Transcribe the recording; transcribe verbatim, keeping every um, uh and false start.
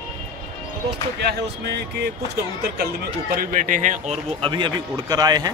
तो दोस्तों क्या है उसमें कि कुछ कबूतर कल में ऊपर भी बैठे हैं और वो अभी अभी उड़कर आए हैं।